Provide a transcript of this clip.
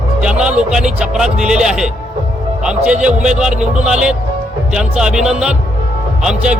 त्यांना लोकांनी चपराक दिलेली आहे. आमचे जे उमेदवार निवडून आलेत त्यांचं अभिनंदन. आमच्या.